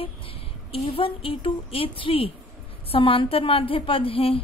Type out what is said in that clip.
A1 A2 A3 समांतर माध्य पद हैं।